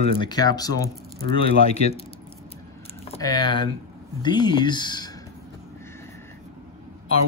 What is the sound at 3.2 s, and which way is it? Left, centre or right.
Speech, centre.